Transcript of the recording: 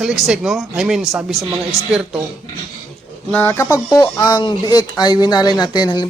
Saliksik, no? I mean, sabi sa mga eksperto, na kapag po ang biik ay winalay natin,